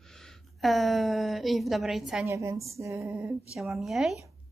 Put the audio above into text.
I w dobrej cenie, więc wzięłam jej.